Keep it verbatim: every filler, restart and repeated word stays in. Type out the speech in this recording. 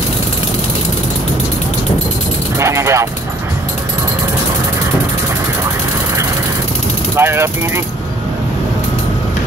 Easy down. Line it up easy.